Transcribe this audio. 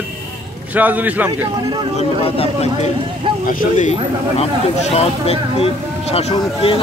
সিরাজুল ইসলামকে। ধন্যবাদ আপনাকে। আসলেই আব্দুল সৎ ব্যক্তির শাসন কে।